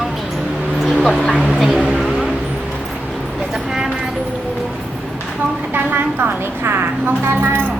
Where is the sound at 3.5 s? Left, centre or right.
Centre.